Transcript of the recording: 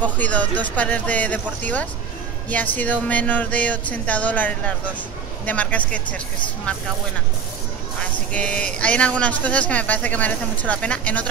Cogido dos pares de deportivas y ha sido menos de $80 las dos, de marca Skechers, que es marca buena. Así que hay en algunas cosas que me parece que merece mucho la pena, en otras.